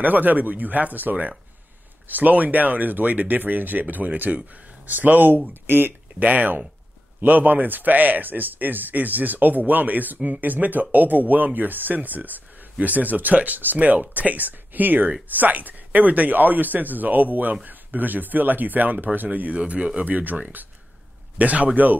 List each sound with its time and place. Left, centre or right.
0.0 s speech: right